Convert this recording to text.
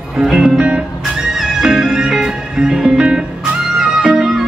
(no speech)